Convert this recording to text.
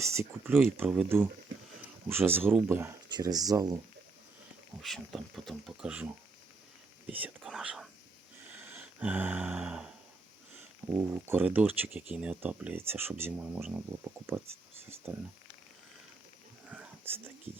Куплю і проведу уже з груби через залу. В общем, там потом покажу. Беседка наша. У коридорчик, який не отаплюється, щоб зимою можна було покупатися. Все остальне. Це такі.